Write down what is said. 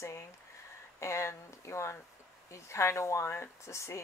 And you kind of want to see.